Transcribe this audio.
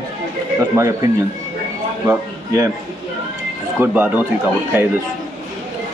That's my opinion. But yeah, it's good, but I don't think I would pay this.